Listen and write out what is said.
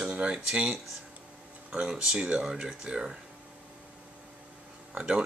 The 19th, I don't see the object there. I don't